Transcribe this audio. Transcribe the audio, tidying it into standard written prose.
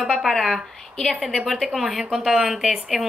Ropa para ir a hacer deporte, como os he contado antes, es